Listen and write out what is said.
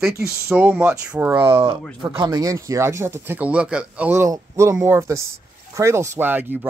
Thank you so much for coming in here. I just have to take a look at a little more of this Kradle swag you